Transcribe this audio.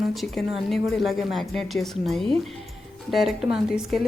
Chicken అన్నీ కూడా ఇలాగే మ్యాగ్నేట్ చేసి ఉన్నాయి. డైరెక్ట్ మనం తీసుకెళ్ళి.